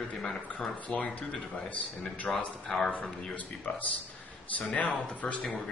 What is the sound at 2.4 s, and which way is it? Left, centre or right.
Speech, centre.